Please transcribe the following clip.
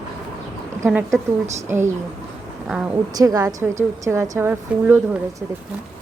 এখানে একটা তুলসী, এই উচ্ছে গাছ হয়েছে, উচ্ছে গাছে আবার ফুলও ধরেছে দেখুন।